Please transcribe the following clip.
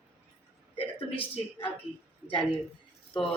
এটা তো মিষ্টি আর কি জানি তো।